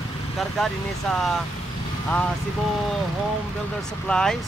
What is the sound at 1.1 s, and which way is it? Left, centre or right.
Speech, centre.